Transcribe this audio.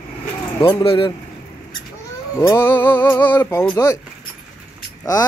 Don't do like that. ओ, पाउँछ है।